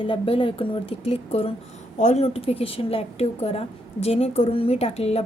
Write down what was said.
Bell आयकॉनवरती click करून all नोटिफिकेशनला active करा, जेणेकरून मी टाकलेला.